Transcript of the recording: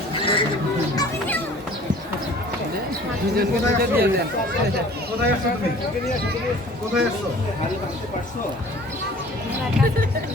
কোথায় আসছো তুমি? কোথায় আসছো?